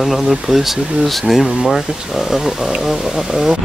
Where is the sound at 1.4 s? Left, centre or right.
Centre.